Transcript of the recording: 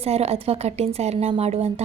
ಸಾರು ಅಥವಾ ಕಟ್ಟಿನ ಸಾರನ್ನ ಮಾಡುವಂಥ.